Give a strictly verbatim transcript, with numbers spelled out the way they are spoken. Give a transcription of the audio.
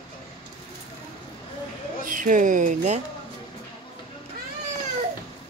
Şöyle.